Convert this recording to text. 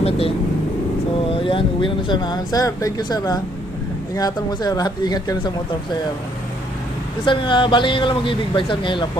Eh. So, yan, uwi na na siya ng Sir, thank you, sir, ha. Ingatan mo, sir, at ingat ka na sa motor, sir. So, sir, balingin ko lang mag-big bike, sir, ngayon lang po.